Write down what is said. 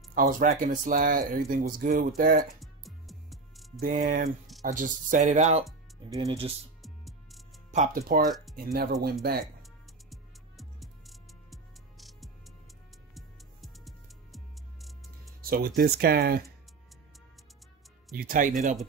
I was racking the slide, everything was good with that. Then I just set it out and then it just popped apart and never went back. So with this kind, you tighten it up with